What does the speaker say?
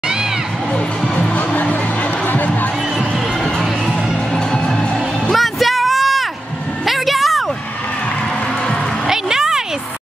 Come on, Sarah! Here we go! Hey, nice!